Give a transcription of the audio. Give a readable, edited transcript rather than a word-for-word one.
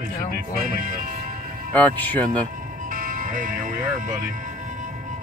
You should be filming this. Action. All right, here we are, buddy.